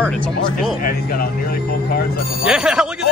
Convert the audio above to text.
It's almost full. And he's got a nearly full card. So that's a lot. Yeah, look at